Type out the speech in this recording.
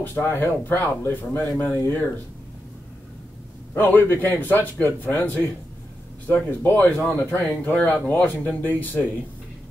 I held proudly for many, many years. Well, we became such good friends, he stuck his boys on the train clear out in Washington, D.C.